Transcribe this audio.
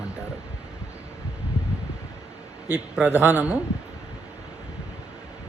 అంటారు. ఈ ప్రధానము.